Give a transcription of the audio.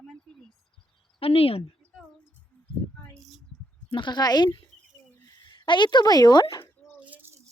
Mantilis. Ano yun? Ito, nakain. Nakakain? Ay, ito ba yun? Oo, yan yun.